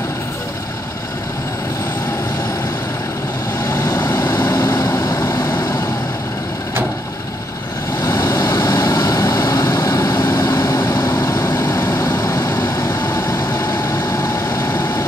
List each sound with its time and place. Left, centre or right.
3.7 s vehicle: left
8.0 s vehicle: left